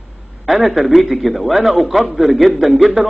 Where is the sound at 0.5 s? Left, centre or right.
Centre.